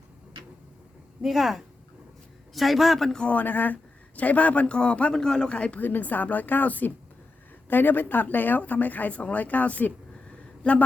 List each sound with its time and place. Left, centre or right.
1.2 s a man's voice: centre
3.2 s speech: left
5.1 s speech: centre
5.8 s speech: left
10.6 s a sound: left